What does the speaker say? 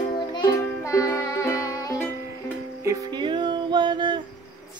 If you wanna.